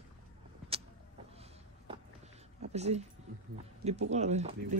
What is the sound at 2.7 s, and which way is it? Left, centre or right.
Speech, centre.